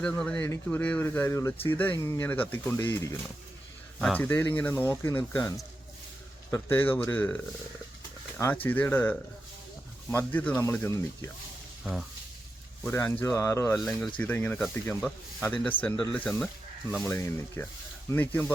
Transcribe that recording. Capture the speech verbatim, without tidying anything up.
എന്ന് പറഞ്ഞാൽ എനിക്ക് ഒരേ ഒരു കാര്യമുള്ളൂ, ചിത ഇങ്ങനെ കത്തിക്കൊണ്ടേയിരിക്കുന്നു. ആ ചിതയിൽ ഇങ്ങനെ നോക്കി നിൽക്കാൻ പ്രത്യേക ഒരു ആ ചിതയുടെ മധ്യത്തിൽ നമ്മൾ ചെന്ന് നിൽക്കുക. ആ. ഒരു അഞ്ചോ ആറോ അല്ലെങ്കിൽ ചിത ഇങ്ങനെ കത്തിക്കുമ്പോൾ അതിന്റെ സെൻറ്ററിൽ ചെന്ന് നമ്മളിങ്ങനെ നിൽക്കുക. നിൽക്കുമ്പോൾ.